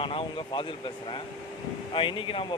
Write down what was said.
நான் உங்கள் ஃபாதில் பேசுகிறேன். இன்றைக்கி நாம்